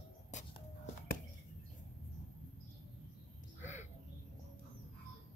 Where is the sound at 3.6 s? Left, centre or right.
Left.